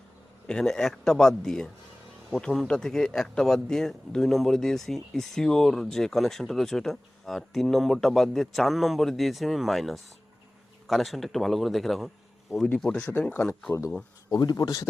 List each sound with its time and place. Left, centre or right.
0.4 s speech: centre
12.8 s speech: centre
14.6 s speech: left